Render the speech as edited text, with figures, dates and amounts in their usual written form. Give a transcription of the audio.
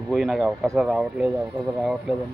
పోయి నాకు అవకాశాలు రావట్లేదు, అవకాశాలు రావట్లేదు అని.